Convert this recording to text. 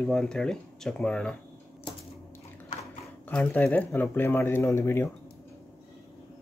ಇಲ್ವಾ ಅಂಥೇಳಿ ಚೆಕ್ ಮಾಡೋಣ. ಕಾಣ್ತಾ ಇದೆ, ನಾನು ಪ್ಲೇ ಮಾಡಿದ್ದೀನಿ ಒಂದು ವಿಡಿಯೋ.